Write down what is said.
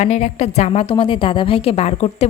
একটা জামা তোমাদের দাদাভাইকে বার করতে।